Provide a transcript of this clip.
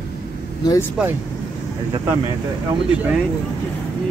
Não é isso, pai? Exatamente, é homem de bem.